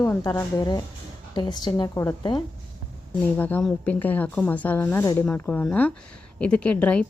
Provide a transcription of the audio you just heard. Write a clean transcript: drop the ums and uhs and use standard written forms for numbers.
ಒಂಥರ ಬೇರೆ ಟೇಸ್ಟನ್ನೇ ಕೊಡುತ್ತೆ. ಇವಾಗ ಉಪ್ಪಿನಕಾಯಿ ಹಾಕೋ ಮಸಾಲಾನ ರೆಡಿ ಮಾಡ್ಕೊಳ್ಳೋಣ. ಇದಕ್ಕೆ ಡ್ರೈ.